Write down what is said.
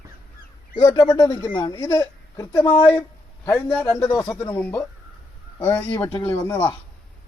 ഇത് ഒറ്റപ്പെട്ട് നിൽക്കുന്നതാണ്. ഇത് കൃത്യമായും കഴിഞ്ഞ 2 ദിവസത്തിന് മുമ്പ് ഈ വെട്ടുകിളി വന്നതാ.